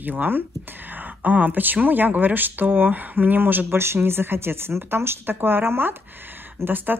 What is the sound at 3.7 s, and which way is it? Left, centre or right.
Speech, right.